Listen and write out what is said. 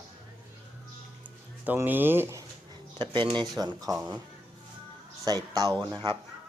ตรงนี้ จะเป็นในส่วนของ ใส่เตานะครับ